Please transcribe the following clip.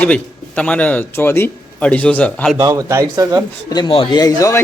ભાઈ, તમારે ચોદી 250 છે. હાલ ભાવ ટાઈટ છે એટલે મોંઘી આવી જાઓ ભાઈ.